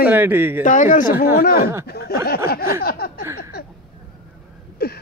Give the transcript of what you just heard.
نہیں، ٹھیک ہے۔ Tiger chiffon.